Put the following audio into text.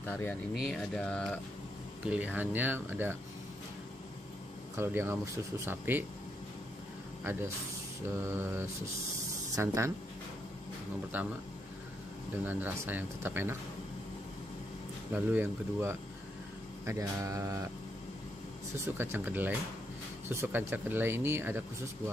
Vegetarian ini ada pilihannya, ada kalau dia nggak mau susu sapi, ada santan yang pertama dengan rasa yang tetap enak. Lalu yang kedua ada susu kacang kedelai. Susu kacang kedelai ini ada khusus buat